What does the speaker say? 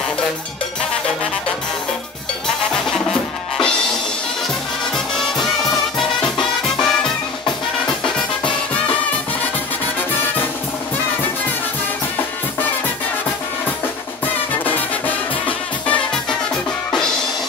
(no speech)